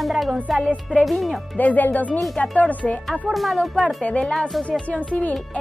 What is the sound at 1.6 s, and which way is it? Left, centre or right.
Speech, left.